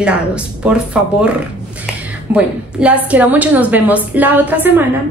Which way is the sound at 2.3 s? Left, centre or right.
Centre.